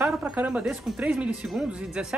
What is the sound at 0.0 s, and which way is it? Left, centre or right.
Speech, centre.